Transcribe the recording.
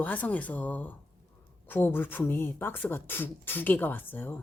화성에서 구호 물품이 박스가 두 개가 왔어요.